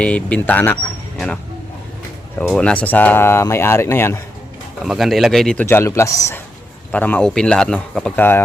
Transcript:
Bintana. Yan, oh. So nasa sa may-ari na yan. Maganda ilagay dito Jalo Plus para ma-open lahat, no, kapag ka